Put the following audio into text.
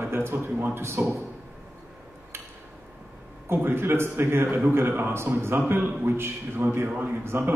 That's what we want to solve. Concretely, let's take a look at some example, which is going to be a running example.